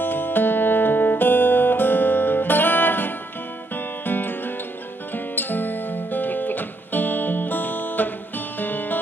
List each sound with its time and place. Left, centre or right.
0.0 s music: left